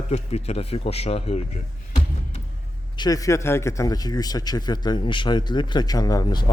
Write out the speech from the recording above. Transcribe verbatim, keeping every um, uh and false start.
Dörd bir tərəfi qoşa hörgü. Keyfiyyət həqiqətən də ki, yüksək keyfiyyətlə inşa edilib. Pilləkənlərimiz.